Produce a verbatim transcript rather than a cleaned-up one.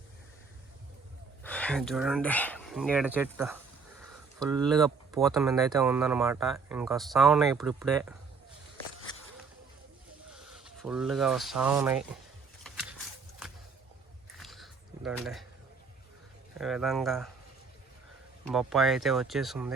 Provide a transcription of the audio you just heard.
చూడండి, ఈడ చెట్టు ఫుల్గా పూత మీద అయితే ఉందన్నమాట. ఇంకా వస్తూ ఉన్నాయి, ఇప్పుడు ఇప్పుడే ఫుల్గా వస్తూ ఉన్నాయి. ఇదండి, ఈ విధంగా బొప్పాయి అయితే వచ్చేసింది.